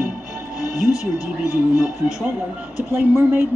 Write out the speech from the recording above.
Use your DVD remote controller to play Mermaid.